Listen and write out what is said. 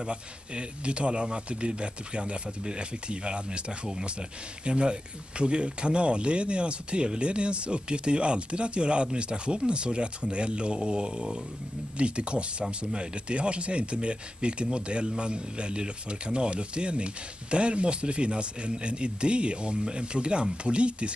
Du talar om att det blir bättre program därför att det blir effektivare administration och sådär. Men jag menar, kanalledningarnas och tv-ledningens uppgift är ju alltid att göra administrationen så rationell och lite kostsam som möjligt. Det har så att säga inte med vilken modell man väljer för kanaluppdelning. Där måste det finnas en idé om en programpolitisk.